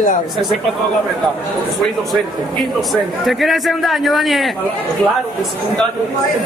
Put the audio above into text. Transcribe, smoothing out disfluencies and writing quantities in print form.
Que se sepa toda la verdad, porque soy inocente, inocente. ¿Te quiere hacer un daño, Daniel? Claro que sí, un daño.